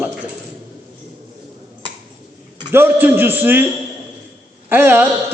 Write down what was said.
Dördüncüsü, eğer